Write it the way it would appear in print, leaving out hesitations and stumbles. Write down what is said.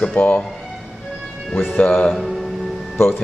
Basketball with both.